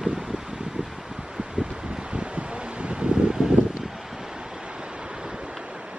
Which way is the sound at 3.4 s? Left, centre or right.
Right.